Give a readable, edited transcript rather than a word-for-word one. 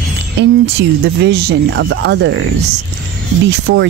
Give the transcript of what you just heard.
into the vision of others before.